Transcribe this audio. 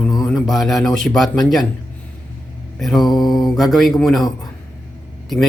Ano, bahala na ho si Batman dyan. Pero gagawin ko muna ho. Tingnan.